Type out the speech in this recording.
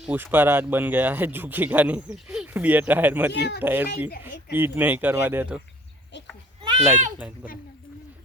પુષ્પારાજ બન ગયા હે, ઝુકેગા નહીં. બે ટાયરમાંથી એક ટાયર પીટ નહીં કરવા દેતો. લાઈ દે, લાઈ દે, બના.